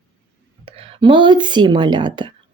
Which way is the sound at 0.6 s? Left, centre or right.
Centre.